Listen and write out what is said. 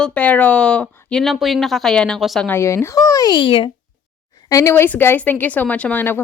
Pero yun lang po yung nakakayanan ko sa ngayon. Hoy! Anyways guys, thank you so much sa mga.